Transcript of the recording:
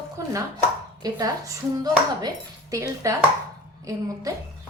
তখন না এটা সুন্দরভাবে তেলটা এর মধ্যে।